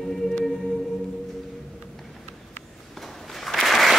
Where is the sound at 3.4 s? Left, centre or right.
Centre.